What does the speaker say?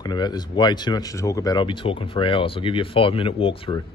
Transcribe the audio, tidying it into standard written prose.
About. There's way too much to talk about. I'll be talking for hours. I'll give you a 5-minute walkthrough.